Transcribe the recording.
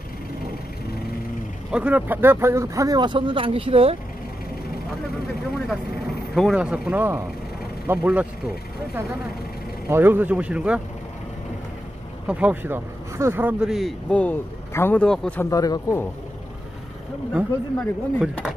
아, 그래, 내가 여기 밤에 왔었는데 안 계시대? 밤에 그런데 병원에 갔습니다. 병원에 갔었구나. 난 몰랐지 또. 그래서 자잖아요. 아, 여기서 주무시는 거야? 한번 봐봅시다. 하도 사람들이 뭐 방 얻어갖고 잔다 그래갖고. 전부 다 거짓말이고.